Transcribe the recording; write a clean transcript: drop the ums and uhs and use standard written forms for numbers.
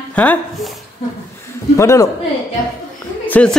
ຮະ? ເປີດເດີລູກ. ຊ